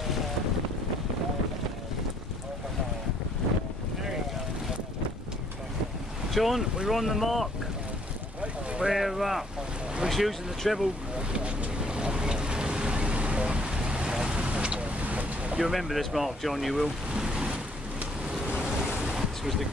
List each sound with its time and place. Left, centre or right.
6.3 s speech: centre
8.8 s speech: centre
11.4 s vehicle: right
15.0 s boat: right
15.6 s speech: centre
17.2 s waves: right
18.9 s waves: centre